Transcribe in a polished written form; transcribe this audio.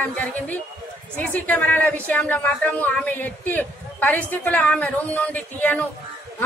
జరిగింది. సీసీ కెమెరాల విషయంలో మాత్రము ఆమె ఎట్టి పరిస్థితుల్లో ఆమె రూమ్ నుండి తీయను.